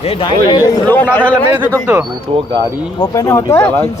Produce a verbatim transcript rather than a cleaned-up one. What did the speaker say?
লোক না থাকলে মেরে দিত তো। দুটো গাড়ি চণ্ডীতলায়।